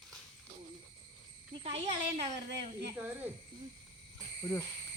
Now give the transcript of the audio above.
നീ കൈ കളയണ്ട വെറുതെ. ഒരു.